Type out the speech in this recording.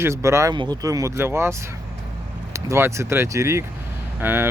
Збираємо, готуємо для вас. 23 рік.